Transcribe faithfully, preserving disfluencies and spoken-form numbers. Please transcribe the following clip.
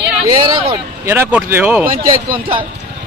एराकोट। एराकोट से हो। पंचायत कौन सा?